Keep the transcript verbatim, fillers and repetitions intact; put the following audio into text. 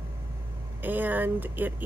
And it